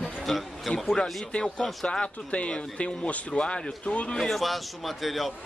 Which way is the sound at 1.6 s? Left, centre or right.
Centre.